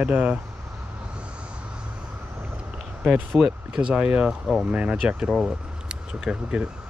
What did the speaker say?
Bad flip because I oh man, I jacked it all up. It's okay, we'll get it.